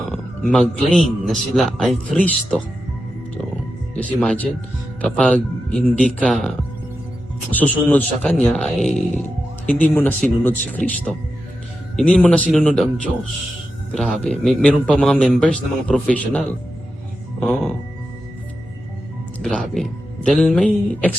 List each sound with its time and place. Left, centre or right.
0.1 s a man's voice: centre
3.9 s a man's voice: centre
7.5 s a man's voice: centre
13.9 s a man's voice: centre
19.4 s a man's voice: centre